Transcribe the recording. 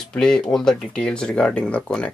Display all the details regarding the connect.